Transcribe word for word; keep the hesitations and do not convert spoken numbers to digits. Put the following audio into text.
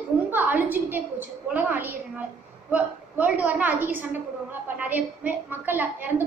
ரொம்ப அழிஞ்சுக்கிட்டே போச்சு உலகம் அழியிறதுனால. வேர்ல்டு வார்னா அதிக சண்டை போடுவாங்க. அப்போ நிறைய மக்கள் இறந்து.